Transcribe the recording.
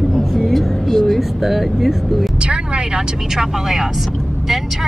Diz luz, tá? Diz luz. Turn right onto Mitropoleos. Then turn.